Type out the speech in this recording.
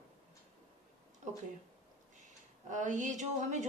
Okay, ये जो हमें।